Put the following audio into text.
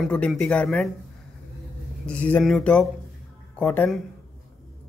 To Dimpy Garment. This is a new top, cotton.